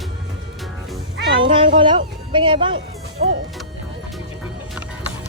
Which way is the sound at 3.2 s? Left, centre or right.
Right.